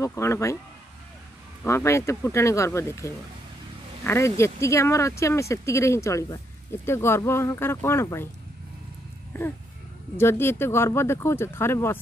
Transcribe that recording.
କ'ଣ ପାଇଁ? କ'ଣ ପାଇଁ ଏତେ ଫୁଟାଣି ଗର୍ବ ଦେଖେଇବ? ଆରେ, ଯେତିକି ଆମର ଅଛି ଆମେ ସେତିକିରେ ହିଁ ଚଳିବା। ଏତେ ଗର୍ବ ଅହଙ୍କାର କ'ଣ ପାଇଁ? ଯଦି ଏତେ ଗର୍ବ ଦେଖାଉଛ, ଥରେ ବସ।